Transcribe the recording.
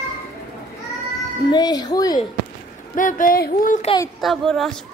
मेहुल, मैं मेहुल का इतना बड़ा।